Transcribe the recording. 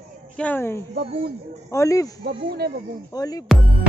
क्या है? बबून। ऑलिव। बबून है, बबून। Olive baboon.